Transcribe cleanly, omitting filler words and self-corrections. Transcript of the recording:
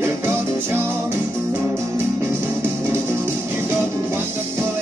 You've got charm. You got wonderful.